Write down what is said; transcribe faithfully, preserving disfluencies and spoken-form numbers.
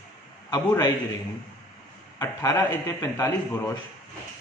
Abu Raij ring, अठारह এতে पैंतालीस বরস।